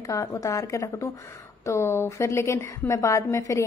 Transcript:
उतार के रख दूँ। तो फिर लेकिन मैं बाद में फिर।